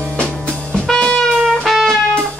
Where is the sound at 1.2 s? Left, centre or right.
Centre.